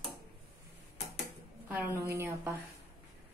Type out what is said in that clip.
I don't know ini apa.